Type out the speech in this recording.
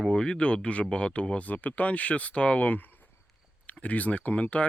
Відео дуже багато у вас запитань ще стало, різних коментарів.